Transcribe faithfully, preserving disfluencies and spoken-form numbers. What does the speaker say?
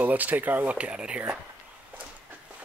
So let's take our look at it here.